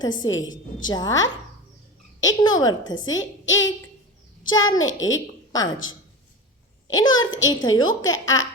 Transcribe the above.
થશે 4, એકનો વર્ગ થશે 1, 4 ને 1 5. એનો અર્થ એ થયો કે આ